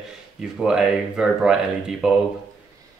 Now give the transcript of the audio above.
You've got a very bright LED bulb.